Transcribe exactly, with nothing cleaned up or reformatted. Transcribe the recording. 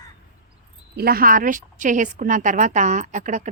ఇలా హార్వెస్ట్ చేసేసుకున్న తర్వాత అక్కడక్కడ.